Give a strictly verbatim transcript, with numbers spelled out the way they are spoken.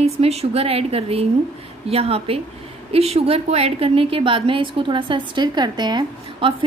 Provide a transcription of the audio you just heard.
इसमें sugar add कर रही हूँ। यहाँ पे इस शुगर को ऐड करने के बाद में इसको थोड़ा सा स्टिर करते हैं और फिर।